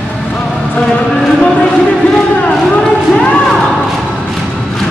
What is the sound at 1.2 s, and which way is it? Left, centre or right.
Speech, centre.